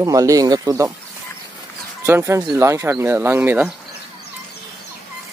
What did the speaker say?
మళ్ళీ ఇంకా చూద్దాం. చూడండి ఫ్రెండ్స్, ఇది లాంగ్ షాట్ మీద, లాంగ్ మీద.